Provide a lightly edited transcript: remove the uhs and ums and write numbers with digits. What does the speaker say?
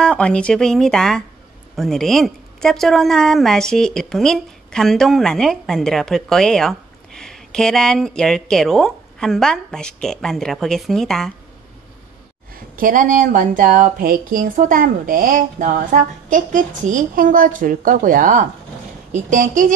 원희주부입니다. 오늘은 짭조름한 맛이 일품인 감동란을 만들어 볼 거예요. 계란 10개로 한번 맛있게 만들어 보겠습니다. 계란은 먼저 베이킹 소다물에 넣어서 깨끗이 헹궈 줄 거고요. 이때 끼지